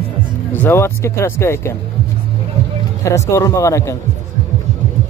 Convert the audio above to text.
Заводской краска ekan. Краска urilmagan ekan.